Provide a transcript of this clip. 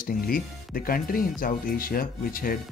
Interestingly, the country in South Asia which had